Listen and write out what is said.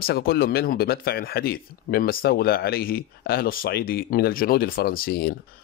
كل منهم بمدفع حديث مما استولى عليه أهل الصعيد من الجنود الفرنسيين.